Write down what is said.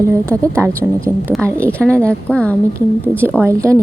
হয়ে থাকে তার জন্য কিন্তু। আর এখানে দেখো আমি কিন্তু যে অয়েলটা